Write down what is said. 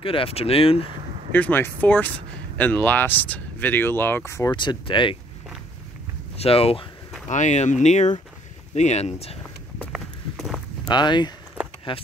Good afternoon. Here's my fourth and last video log for today. So, I am near the end. I have